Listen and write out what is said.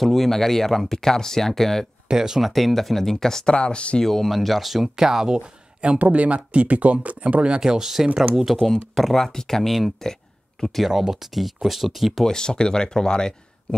Lui magari arrampicarsi anche su una tenda fino ad incastrarsi o mangiarsi un cavo. È un problema tipico, è un problema che ho sempre avuto con praticamente tutti i robot di questo tipo e so che dovrei provare.